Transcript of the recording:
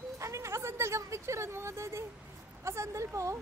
Ano, nakasandal kang picturean mo nga doon eh. Nakasandal po.